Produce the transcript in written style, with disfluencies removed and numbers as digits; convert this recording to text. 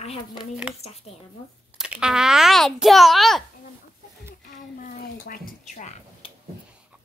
I have one of these stuffed animals. Ah, duh. And I'm also going to add my wacky track.